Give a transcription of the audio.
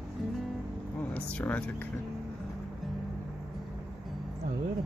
Oh, that's dramatic. A little.